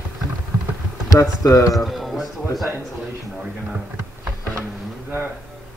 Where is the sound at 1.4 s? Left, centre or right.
Left.